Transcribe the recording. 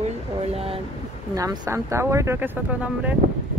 O la Namsan Tower, creo que es otro nombre.